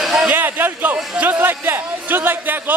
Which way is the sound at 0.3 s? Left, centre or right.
Right.